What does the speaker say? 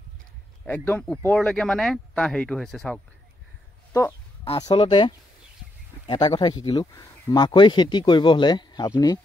একদম ওপৰলৈকে মানে তাৰ হেৰিটো হৈছে, চাওক। তো আচলতে এটা কথা শিকিলোঁ, মাকৈ খেতি কৰিব হ'লে আপুনি।